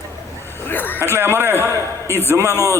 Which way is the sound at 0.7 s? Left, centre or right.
Left.